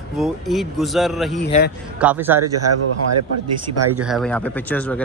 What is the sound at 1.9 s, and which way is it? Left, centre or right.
Speech, centre.